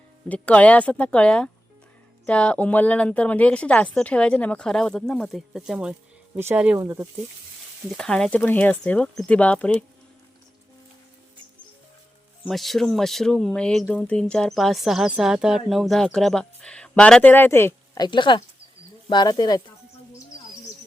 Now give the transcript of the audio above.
म्हणजे कळ्या असतात ना कळ्या, त्या उमलल्यानंतर म्हणजे कसे जास्त ठेवायचे नाही, मग खराब होतात ना मग ते, त्याच्यामुळे विषारी होऊन जातात ते. म्हणजे खाण्याचे पण हे असते बघ किती, बाप रे. मशरूम मशरूम 1, 2, 3, 4, 5, 6, 7, 8, 9, 10, 11, 12, 13 आहेत हे. ऐकलं का? 12-13 आहेत.